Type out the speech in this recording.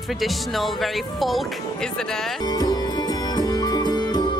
Traditional, very folk, isn't it?